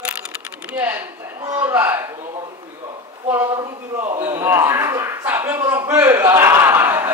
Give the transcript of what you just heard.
Biyen, saiki ora. Followermu piro? Sak B kurang B.